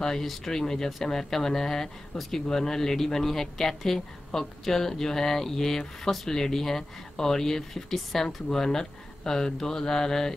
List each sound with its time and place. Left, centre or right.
0.0 s a woman's voice: centre
8.5 s a woman's voice: centre